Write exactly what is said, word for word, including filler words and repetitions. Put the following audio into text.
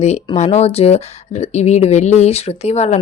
మనోజ్ వీడు వెళ్ళి శృతి వాళ్ళ.